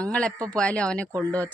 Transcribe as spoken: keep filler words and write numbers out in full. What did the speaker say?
ഞങ്ങളെപ്പോൾ പോയാലും അവനെ കൊണ്ടുപോകത്തുള്ളൂ.